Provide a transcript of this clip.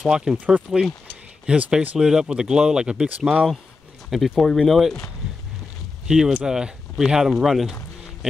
Walking perfectly. His face lit up with a glow, like a big smile. And before we know it, we had him running.